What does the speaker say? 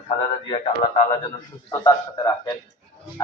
খালেদা জিয়াকে আল্লাহ তাআলা যেন সুস্থতার সাথে রাখেন।